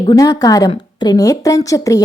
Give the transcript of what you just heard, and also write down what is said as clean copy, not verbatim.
గుణాకారం త్రినేత్రంచ.